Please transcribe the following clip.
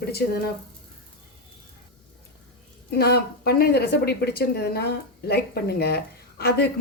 பிடிச்சதுன்னா, நான் பண்ண இந்த ரசப்பொடி பிடிச்சிருந்ததுன்னா லைக் பண்ணுங்கள். அதுக்கு.